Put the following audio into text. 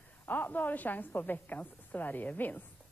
Ja, då har du chans på veckans Sverigevinst.